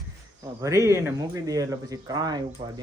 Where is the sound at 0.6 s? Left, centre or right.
Centre.